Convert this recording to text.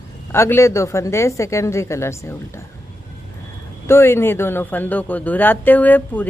अगले दो फंदे सेकेंडरी कलर से उल्टा। तो इन्हीं दोनों फंदों को दोहराते हुए पूरी।